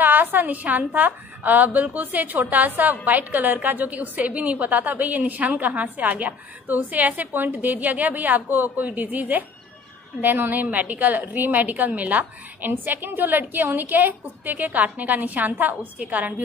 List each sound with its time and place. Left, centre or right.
0.0 s a woman's voice: right